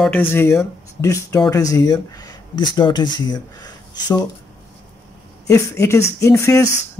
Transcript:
Dot is here, this dot is here, this dot is here. So if it is in phase,